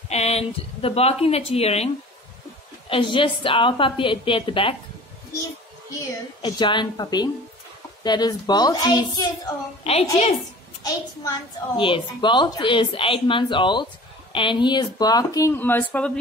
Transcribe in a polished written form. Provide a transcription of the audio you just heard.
And the barking that you're hearing is just our puppy there at the back. He's huge. A giant puppy. That is Bolt. He's 8 years old. 8 years? 8 months old. Yes, Bolt is 8 months old and he is barking most probably.